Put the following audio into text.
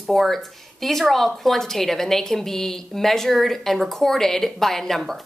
Sports. These are all quantitative and they can be measured and recorded by a number.